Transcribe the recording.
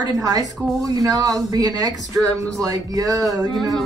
In high school, you know, I was being extra and was like, yeah, you know,